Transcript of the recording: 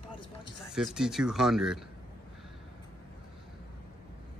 5200.